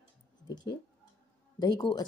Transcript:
देखिए दही को।